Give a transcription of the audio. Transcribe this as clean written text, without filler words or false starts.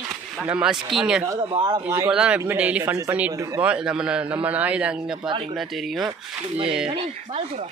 நம்ம அஸ்கிங்க. இது கூட தான் எப்பவுமே டெய்லி ஃபன் பண்ணிகிட்டு இருப்போம். நம்ம நாய் தான் அங்கே பார்த்தீங்கன்னா தெரியும். இது.